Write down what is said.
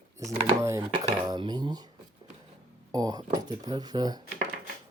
Знімаємо камінь. О, і тепер вже.